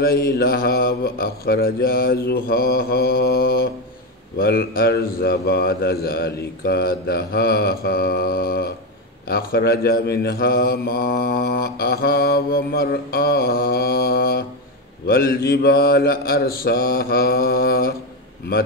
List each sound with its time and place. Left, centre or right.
0.0 s mantra: left